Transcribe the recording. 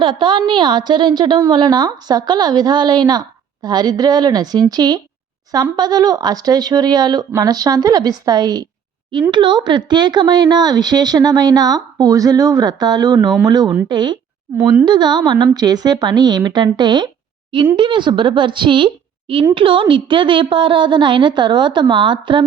వ్రతాన్ని ఆచరించడం వలన సకల విధాలైన దారిద్ర్యాలు నశించి సంపదలు, అష్టైశ్వర్యాలు, మనశ్శాంతి లభిస్తాయి. ఇంట్లో ప్రత్యేకమైన విశేషమైన పూజలు, వ్రతాలు, నోములు ఉంటే ముందుగా మనం చేసే పని ఏమిటంటే ఇంటిని శుభ్రపరిచి ఇంట్లో నిత్య దీపారాధన అయిన తర్వాత మాత్రమే.